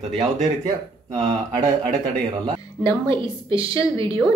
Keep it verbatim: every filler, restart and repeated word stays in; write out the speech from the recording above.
ಯಾವುದೇ ರೀತಿಯ ಅಡೆ ಅಡೆತಡೆ ಇರಲ್ಲ. ನಮ್ಮ ಈ ಸ್ಪೆಷಲ್ ವಿಡಿಯೋ.